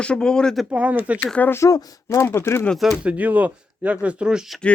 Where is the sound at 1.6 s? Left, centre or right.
Left.